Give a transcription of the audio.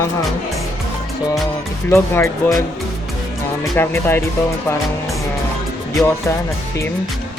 Anghang. So, itlog hard-boiled. May karne tayo dito, may parang gyoza na steam.